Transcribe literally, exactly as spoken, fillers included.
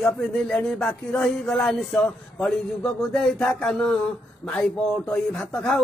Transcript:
ପିନ୍ଧିଲେଣି, ବାକି ରହିଗଲା ନିଶ। କଳି ଯୁଗକୁ ଦେଇଥା କାନ, ମାଇପ ଓଟଇ ଭାତ ଖାଉ।